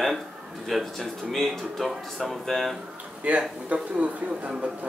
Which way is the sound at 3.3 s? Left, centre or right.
Right.